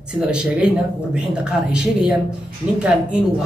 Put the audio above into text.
Sida la sheegayna, warbixinta qaar ay sheegayaan ninkan inuu.